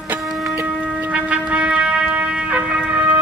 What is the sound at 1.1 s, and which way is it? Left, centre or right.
Music, right.